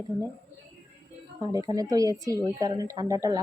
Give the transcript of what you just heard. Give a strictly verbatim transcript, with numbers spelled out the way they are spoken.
এখানে। আর এখানে তো এসি, ওই কারণে ঠান্ডাটা।